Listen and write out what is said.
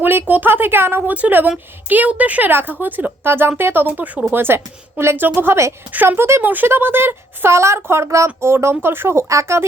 গুলি কোথা থেকে আনা হয়েছিল এবং কী উদ্দেশ্যে রাখা হয়েছিল তা জানতে তদন্ত শুরু হয়েছে। উল্লেখযোগ্যভাবে সম্প্রতি মুর্শিদাবাদের সালার, খড়গ্রাম ও ডোমকল সহ একাধিক